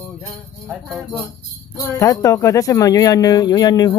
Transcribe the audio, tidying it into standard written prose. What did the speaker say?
Thaib tau kawg tab sis mas yuav yog nws.